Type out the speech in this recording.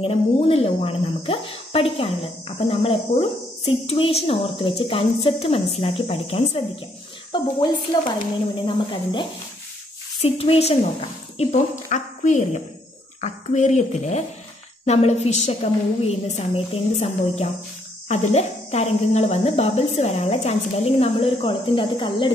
ഇങ്ങനെ മൂന്ന് ലോ ആണ് നമുക്ക് പഠിക്കാനുള്ളത്. അപ്പം നമ്മളെപ്പോഴും സിറ്റുവേഷൻ ഓർത്ത് വെച്ച് കൺസെപ്റ്റ് മനസ്സിലാക്കി പഠിക്കാൻ ശ്രദ്ധിക്കാം. അപ്പോൾ ബോയിൽസ് ലോ പറയുന്നതിന് മുന്നേ നമുക്കതിന്റെ സിറ്റുവേഷൻ നോക്കാം. ഇപ്പോൾ അക്വേറിയത്തിൽ നമ്മൾ ഫിഷൊക്കെ മൂവ് ചെയ്യുന്ന സമയത്ത് എന്ത് സംഭവിക്കാം? അതിൽ തരംഗങ്ങൾ വന്ന് ബബിൾസ് വരാനുള്ള ചാൻസ് ഉണ്ട്. അല്ലെങ്കിൽ നമ്മളൊരു കുളത്തിന്റെ അത് കല്ലെടുത്ത്